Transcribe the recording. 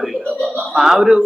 ആ ഒരു.